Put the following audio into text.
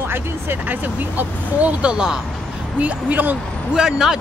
I didn't say that. I said we uphold the law. We are not.